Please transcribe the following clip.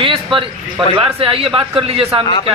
इस परिवार से आइए बात कर लीजिए सामने। क्या।